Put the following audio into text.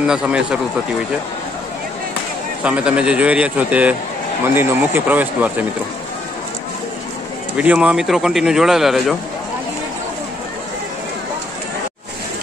સમયે શરૂ થતી હોય છે. સામે તમે જે જોઈ રહ્યા છો તે મંદિરનો મુખ્ય પ્રવેશ દ્વાર છે મિત્રો. વિડીયોમાં મિત્રો કન્ટિન્યુ જોડાયેલા રહેજો.